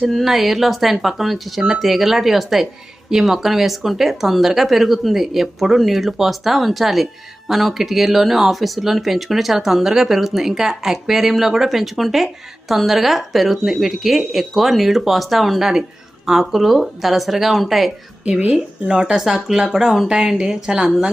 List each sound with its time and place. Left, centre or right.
0.0 s speech: centre
18.3 s speech: right